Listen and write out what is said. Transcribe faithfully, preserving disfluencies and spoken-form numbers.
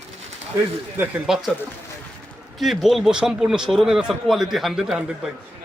এই যে দেখেন বাচ্চাদের, কি বলবো, সম্পূর্ণ শোরুমে বেচার quality hundred hundred ভাই।